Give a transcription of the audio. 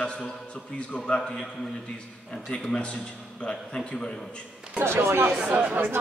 So please go back to your communities and take a message back. Thank you very much.